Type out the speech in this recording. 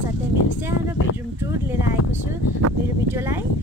साथै मेरो सानो बेडरुम टुर लिएर आएको छु। मेरो भिडियोलाई।